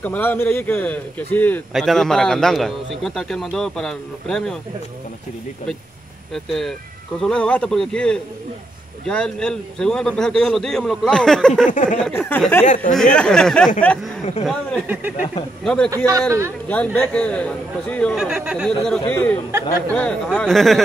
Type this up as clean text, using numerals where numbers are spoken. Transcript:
Camarada, mira ahí que sí. Ahí están las maracandangas. Los 50 que él mandó para los premios. Con los chirilicas. Con solo eso basta porque aquí ya él, según él va a pensar que yo se los di, yo me lo clavo. Es cierto, es cierto. No, hombre, aquí ya él ve que, pues sí, yo tenía dinero aquí. Después, ajá.